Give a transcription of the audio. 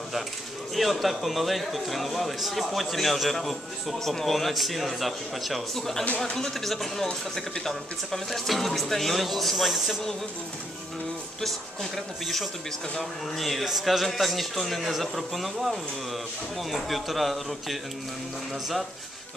Да. І отак помаленьку тренувались, і потім я вже повноцінно, да, почав. Слухай, а коли тобі запропонували стати капітаном? Ти це пам'ятаєш? Це було якесь таємне голосування? Це було хтось конкретно підійшов тобі і сказав? Ні, скажімо так, ніхто не запропонував. По-моєму, 1,5 роки назад.